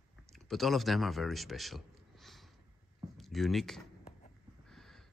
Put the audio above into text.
But all of them are very special, unique.